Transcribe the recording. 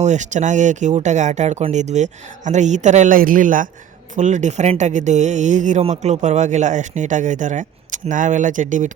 ಎಷ್ಟು ಚೆನ್ನಾಗಿ ಕ್ಯೂಟಾಗಿ ಆಟ ಆಡ್ಕೊಂಡಿದ್ವಿ. ಅಂದರೆ ಈ ಥರ ಎಲ್ಲ ಇರಲಿಲ್ಲ, ಫುಲ್ ಡಿಫ್ರೆಂಟಾಗಿದ್ವಿ. ಈಗಿರೋ ಮಕ್ಕಳು ಪರವಾಗಿಲ್ಲ, ಎಷ್ಟು ನೀಟಾಗಿ ಇದ್ದಾರೆ. ನಾವೆಲ್ಲ ಚಡ್ಡಿ ಬಿಟ್ಟು.